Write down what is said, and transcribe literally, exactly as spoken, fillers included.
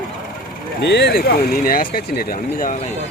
లేదు, నేను వేసుకొచ్చింది అమ్మి చాలా.